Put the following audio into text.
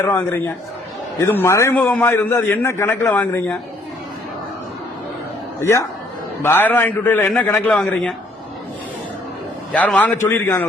வாங்குறீங்க? இது மறைமுகமா இருந்து அது என்ன கணக்குல வாங்குறீங்க ஐயா? 1000 வாங்கிட்டு என்ன கணக்குல வாங்குறீங்க? யாரும் வாங்க சொல்லியிருக்காங்களா?